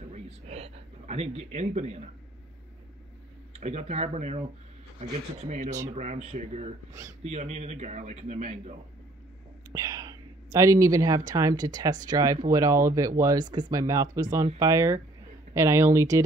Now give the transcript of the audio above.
The raisin. I didn't get any banana. I got the habanero. I get the tomato and the brown sugar, the onion and the garlic and the mango. I didn't even have time to test drive what all of it was because my mouth was on fire, and I only did